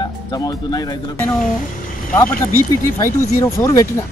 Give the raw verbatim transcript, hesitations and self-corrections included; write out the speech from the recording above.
జమ అవుతున్నాయి రైతులకు. నేను Bapatla B P T five two zero four పెట్టిన.